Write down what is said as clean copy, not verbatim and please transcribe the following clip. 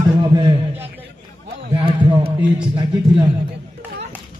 ଭାବେ ବ୍ୟାଟ୍ର ଏଜ୍ ଲାଗିଥିଲା।